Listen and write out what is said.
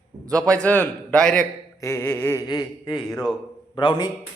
झोपायचं डायरेक्ट. हे हे हे हे हे हिरो ब्राउनी.